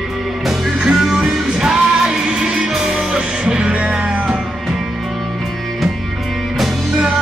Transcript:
그림 사이로 손을.